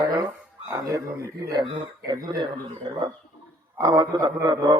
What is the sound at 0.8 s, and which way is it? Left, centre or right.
Speech, right.